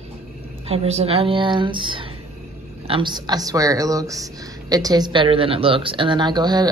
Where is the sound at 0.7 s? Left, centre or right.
Centre.